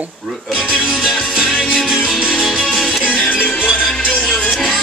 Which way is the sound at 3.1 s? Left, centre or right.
Left.